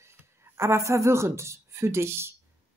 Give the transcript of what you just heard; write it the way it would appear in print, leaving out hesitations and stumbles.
Aber verwirrend für dich.